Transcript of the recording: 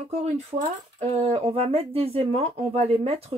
Encore une fois, on va mettre des aimants, on va les mettre